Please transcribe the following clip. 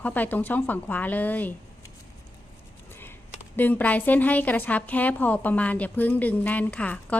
เข้าไปตรงช่องฝั่งขวาเลย ดึงปลายเส้นให้กระชับแค่พอประมาณอย่าเพิ่งดึงแน่นค่ะ ก็